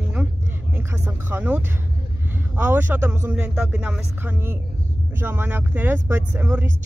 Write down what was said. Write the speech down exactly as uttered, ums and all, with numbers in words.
Լինում։ Մենք հասանք խանութ։ Ահա շատ եմ ուզում լենտա գնամ այս քանի ժամանակներս, բայց որ ռիսկ։